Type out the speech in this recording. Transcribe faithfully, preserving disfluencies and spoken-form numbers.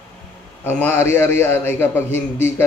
Ang mga ari-arian ay kapag hindi ka